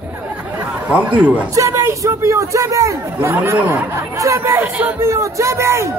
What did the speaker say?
Fam tu yu ga? Chebei, sopi yo, chebei. Jaman ne man. Chebei, sopi yo, chebei.